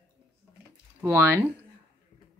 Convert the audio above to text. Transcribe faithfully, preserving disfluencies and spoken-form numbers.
One.